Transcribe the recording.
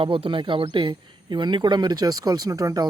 రాబోతున్నాయి. కాబట్టి ఇవన్నీ కూడా మీరు చేసుకోవాల్సినటువంటి.